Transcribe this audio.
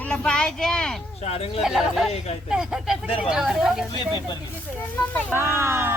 तुला पाहिजे. शारंगला द्या रे काहीतरी. धर बाबा, तू हे पेपर घे.